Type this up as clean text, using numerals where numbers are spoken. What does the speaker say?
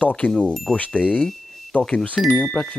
Toque no gostei, toque no sininho para que